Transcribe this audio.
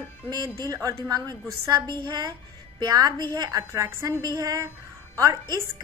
में दिल और दिमाग में गुस्सा भी है, प्यार भी है, अट्रैक्शन भी है। और इस।